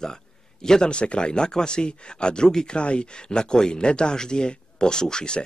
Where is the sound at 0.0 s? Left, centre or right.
Left.